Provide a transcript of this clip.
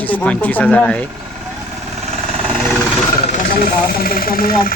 25,000 आहे आणि दुसरं बक्षीस.